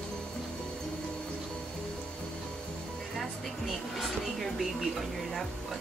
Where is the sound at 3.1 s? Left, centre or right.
Centre.